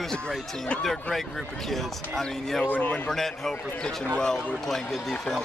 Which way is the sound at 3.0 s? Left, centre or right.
Centre.